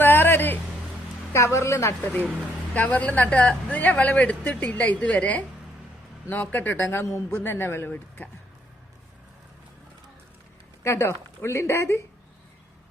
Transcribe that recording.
വേറൊരു കവറിൽ നട്ടതായിരുന്നു. കവറിൽ നട്ട ഇത് ഞാൻ വിളവെടുത്തിട്ടില്ല ഇതുവരെ. നോക്കട്ടെ കേട്ടോ, നിങ്ങൾ മുമ്പ് തന്നെ വിളവെടുക്കാം കേട്ടോ. ഉള്ളിണ്ടായത്.